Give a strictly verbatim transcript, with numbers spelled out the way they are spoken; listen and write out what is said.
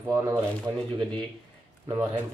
Nomor handphonenya juga di nomor handphone.